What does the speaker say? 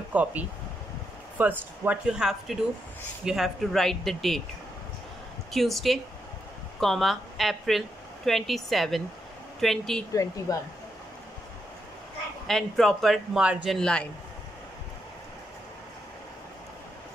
Copy. First, what you have to do, you have to write the date. Tuesday, comma, April 27, 2021, and proper margin line.